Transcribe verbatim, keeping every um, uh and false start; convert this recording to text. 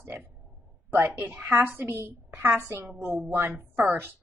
But it has to be passing rule one first.